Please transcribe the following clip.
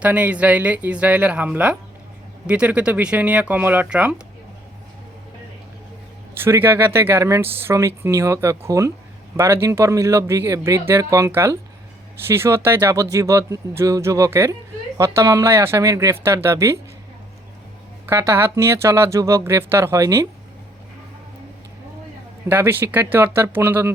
স্থানে ইসরায়েলের হামলা। বিতর্কিত বিষয় নিয়ে কমলা ট্রাম্প। ছুরিকাঘাতে গার্মেন্টস শ্রমিক নিহত খুন। 12 দিন পর মিলল বৃদ্ধের কঙ্কাল। শিশু হত্যায় যাবজ্জীবন যুবকের। হত্যা মামলায় আসামির গ্রেফতার দাবি। কাটা হাত নিয়ে চলা যুবক গ্রেফতার হয়নি। ঢাবি শিক্ষার্থী হত্যার পূর্ণতদন্ত।